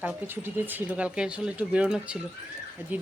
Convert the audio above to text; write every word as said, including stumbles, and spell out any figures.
কালকে ছুটিতে ছিল, কালকে আসলে একটু বেরোনোর ছিল। দিদি।